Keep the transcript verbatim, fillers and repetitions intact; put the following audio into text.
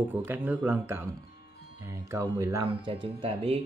Của các nước lân cận. À, câu mười lăm cho chúng ta biết.